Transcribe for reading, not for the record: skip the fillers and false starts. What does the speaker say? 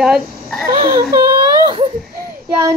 Yan.